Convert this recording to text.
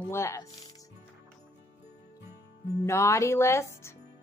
List. Naughty list.